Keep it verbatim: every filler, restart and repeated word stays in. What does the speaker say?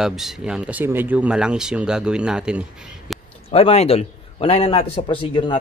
Gloves. Yan, kasi medyo malangis yung gagawin natin eh. Okay mga idol, unahin na natin sa procedure natin.